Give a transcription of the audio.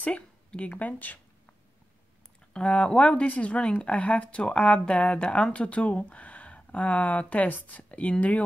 See, Geekbench. While this is running, I have to add the Antutu test in real.